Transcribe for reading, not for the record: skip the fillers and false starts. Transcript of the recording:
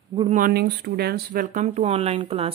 Good morning, students. Welcome to online class.